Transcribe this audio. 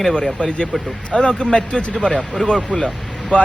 എങ്ങനെ പറയാം പരിചയപ്പെട്ടു? അത് നമുക്ക് മെറ്റ് വെച്ചിട്ട് പറയാം, ഒരു കുഴപ്പമില്ല. അപ്പോൾ.